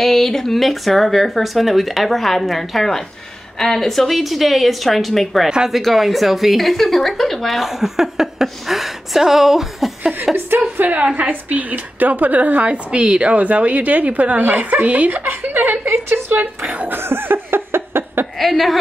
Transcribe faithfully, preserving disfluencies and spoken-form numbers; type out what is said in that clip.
Aid mixer, our very first one that we've ever had in our entire life. And Sophie today is trying to make bread. How's it going, Sophie? Really well. So, just don't put it on high speed. Don't put it on high speed. Oh, is that what you did? You put it on high speed? And then it just went. And now